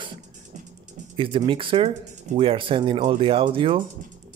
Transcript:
Is the mixer. We are sending all the audio.